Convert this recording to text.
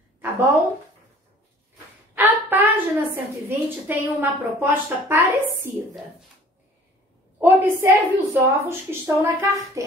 Tá bom? A página 120 tem uma proposta parecida. Observe os ovos que estão na cartela.